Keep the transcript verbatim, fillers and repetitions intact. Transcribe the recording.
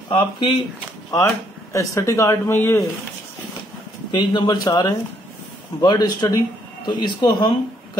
आपकी art, aesthetic art में ये पेज नंबर चार है, बर्ड स्टडी। तो इसको हम।